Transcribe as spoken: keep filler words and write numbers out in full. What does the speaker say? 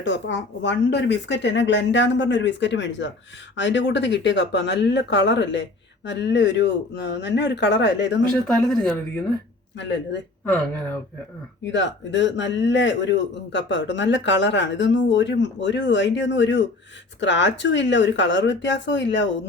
കേട്ടോ. അപ്പോൾ പണ്ടൊരു ബിസ്ക്കറ്റ് തന്നെ ഗ്ലെൻഡാന്ന് പറഞ്ഞൊരു ബിസ്ക്കറ്റ് മേടിച്ചതാണ്. അതിന്റെ കൂട്ടത്തിൽ കിട്ടിയ കപ്പാ. നല്ല കളറല്ലേ, നല്ലൊരു നല്ല ഒരു കളറല്ലേ ഇതൊന്നും. പക്ഷെ തലതിരിഞ്ഞാണ് ഇരിക്കുന്നത്. അല്ലല്ലേ, അതെ. ആ, അങ്ങനെ, ഓക്കെ. ഇതാ, ഇത് നല്ല ഒരു കപ്പാ കേട്ടോ, നല്ല കളറാണ്. ഇതൊന്നും ഒരു ഒരു അതിന്റെ ഒന്നും ഒരു സ്ക്രാച്ചും ഇല്ല, ഒരു കളർ വ്യത്യാസവും ഇല്ല.